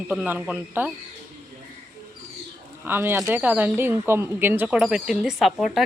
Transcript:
ఉంటుంది అనుకుంటా ఆమె. అదే కాదండి, ఇంకో గింజ కూడా పెట్టింది, సపోటా.